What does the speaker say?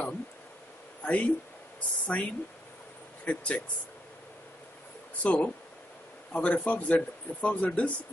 I sin hx. So our f of z is